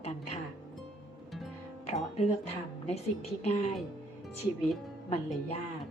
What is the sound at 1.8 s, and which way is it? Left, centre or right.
Speech, left.